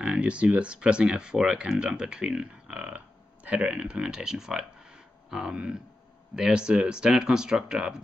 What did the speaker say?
And you see with pressing F4, I can jump between header and implementation file. There's the standard constructor.